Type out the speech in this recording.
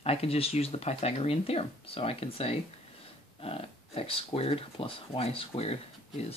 I can just use the Pythagorean theorem. So I can say x squared plus y squared is